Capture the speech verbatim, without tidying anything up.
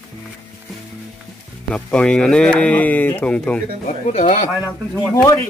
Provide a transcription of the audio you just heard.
Napangingane tong tong.